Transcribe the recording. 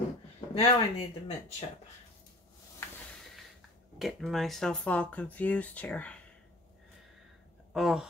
Now I need the mint chip. Getting myself all confused here. Oh.